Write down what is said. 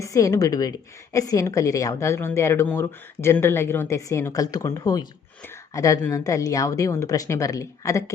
ಎಸ್ಸೆಯನ್ನು ಬಿಡಬೇಡಿ, ಎಸ್ಸೆಯನ್ನು ಕಲೀರಿ. ಯಾವುದಾದ್ರೂ ಒಂದು ಎರಡು ಮೂರು ಜನರಲ್ ಆಗಿರುವಂಥ ಎಸ್ಸೆಯನ್ನು ಕಲಿತುಕೊಂಡು ಹೋಗಿ. ಅದಾದ ನಂತರ ಅಲ್ಲಿ ಯಾವುದೇ ಒಂದು ಪ್ರಶ್ನೆ ಬರಲಿ, ಅದಕ್ಕೆ.